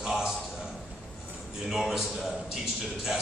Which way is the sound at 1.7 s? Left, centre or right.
Centre.